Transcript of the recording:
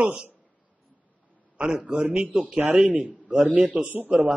છો. અને ઘરની તો ક્યારેય નહીં, ઘરને તો શું કરવા?